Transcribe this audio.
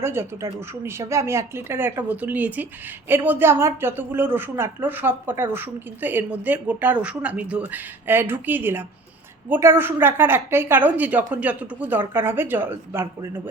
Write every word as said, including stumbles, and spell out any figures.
যতটা রসুন হিসাবে আমি এক লিটারের একটা বোতল নিয়েছি, এর মধ্যে আমার যতগুলো রসুন আটলো সব কটা রসুন কিন্তু এর মধ্যে গোটা রসুন আমি ঢুকিয়ে দিলাম। গোটা রসুন রাখার একটাই কারণ যে যখন যতটুকু দরকার হবে বার করে নেবো।